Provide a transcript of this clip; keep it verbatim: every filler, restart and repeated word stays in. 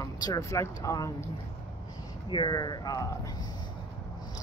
To reflect on your uh,